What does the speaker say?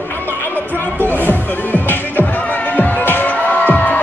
I'm a proud boy.